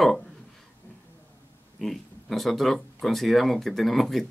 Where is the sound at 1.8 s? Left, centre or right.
Centre.